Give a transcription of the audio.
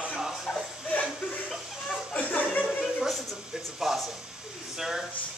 Of course it's a possum. Sir.